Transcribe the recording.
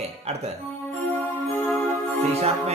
അടുത്തത് C sharp.